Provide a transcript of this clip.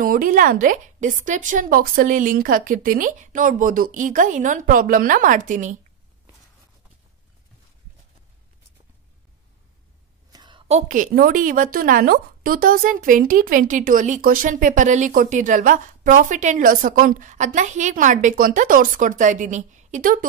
ನೋಡಿಲ್ಲ ಅಂದ್ರೆ description box ಅಲ್ಲಿ ಲಿಂಕ್ ಹಾಕಿರ್ತೀನಿ, ನೋಡ್ಬೋದು. ಈಗ ಇನ್ನೊಂದು ಪ್ರಾಬ್ಲಮ್ನ ಮಾಡ್ತೀನಿ. ಓಕೆ ನೋಡಿ, ಇವತ್ತು ನಾನು 2020-22 ಅಲ್ಲಿ ಕ್ವಶನ್ ಪೇಪರ್ ಅಲ್ಲಿ ಕೊಟ್ಟಿದ್ರಲ್ವಾ profit and loss account, ಅದನ್ನ ಹೇಗೆ ಮಾಡಬೇಕು ಅಂತ ತೋರಿಸ್ಕೊಡ್ತಾ ಇದ್ದೀನಿ. ಇದು.